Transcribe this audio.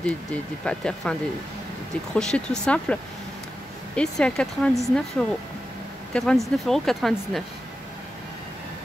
Des patères, enfin des crochets tout simples. Et c'est à 99 €. 99,99 €.